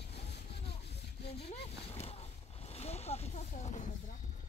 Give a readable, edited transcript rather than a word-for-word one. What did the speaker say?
زنجیله؟ دو کاپیتان سر.